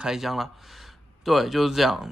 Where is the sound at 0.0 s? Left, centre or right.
Centre.